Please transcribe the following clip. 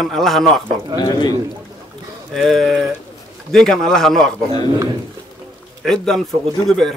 Allaha noo aqbalo diinkan, Allaha noo aqbalo. Ciddan Fuqududub ee.